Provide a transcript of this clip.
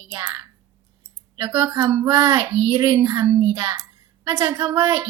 ยาม แล้วก็คำว่า 일은 합니다 มาจากคำว่า